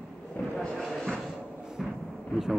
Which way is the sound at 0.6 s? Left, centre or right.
Centre.